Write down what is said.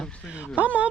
Ama